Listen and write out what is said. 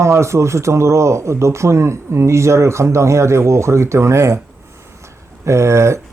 수 없을 정도로 높은 이자를 감당해야 되고 그러기 때문에.